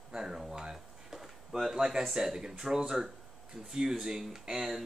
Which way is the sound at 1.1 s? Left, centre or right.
Centre.